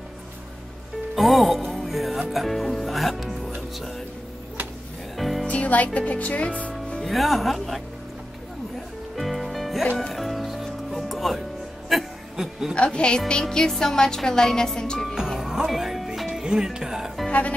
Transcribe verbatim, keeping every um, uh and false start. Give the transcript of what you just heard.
Oh, oh yeah, I got to go. I have to go outside. Yeah. Do you like the pictures? Yeah, I like the pictures. Yeah. Yeah. Oh, good. Okay, thank you so much for letting us interview you. All right, baby. Anytime. Have a